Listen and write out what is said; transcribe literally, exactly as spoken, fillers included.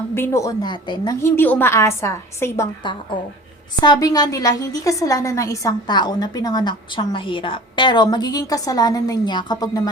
Binuo natin nang hindi umaasa sa ibang tao. Sabi nga nila, hindi kasalanan ng isang tao na pinanganak siyang mahirap. Pero magiging kasalanan na niya kapag namatay.